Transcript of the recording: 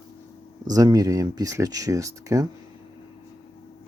Заміряємо після чистки.